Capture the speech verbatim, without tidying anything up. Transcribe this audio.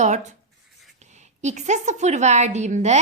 dört. X'e sıfır verdiğimde.